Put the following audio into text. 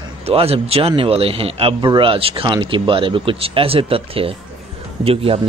तो आज हम जानने वाले हैं अबराज खान के बारे में कुछ ऐसे तथ्य जो कि आपने।